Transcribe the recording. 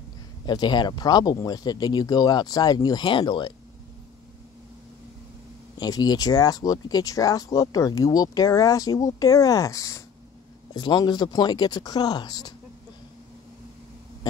If they had a problem with it, then you go outside and you handle it. And if you get your ass whooped, you get your ass whooped, or you whoop their ass, you whoop their ass. As long as the point gets across.